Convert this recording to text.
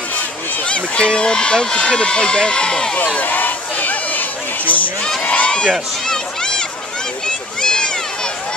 McCaleb, that was the kid that played basketball. Junior? Yes.